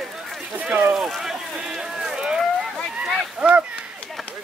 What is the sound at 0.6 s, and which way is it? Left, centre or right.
Speech, right.